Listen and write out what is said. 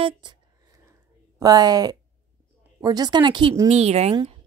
it, but we're just going to keep kneading.